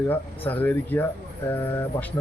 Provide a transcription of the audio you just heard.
സഹകരിക്കുക, ഭക്ഷണം.